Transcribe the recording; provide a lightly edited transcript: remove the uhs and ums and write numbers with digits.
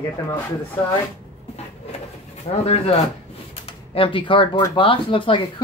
Get them out to the side. Well, there's a empty cardboard box. It looks like it could.